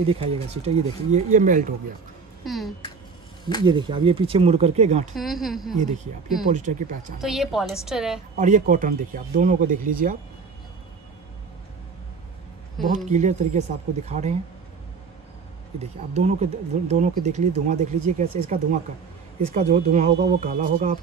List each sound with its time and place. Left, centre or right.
0.0 s speech: centre
2.4 s a woman's voice: centre
3.6 s speech: centre
5.1 s a woman's voice: centre
6.5 s speech: right
7.2 s a woman's voice: centre
8.4 s speech: right
12.9 s speech: right
16.1 s speech: right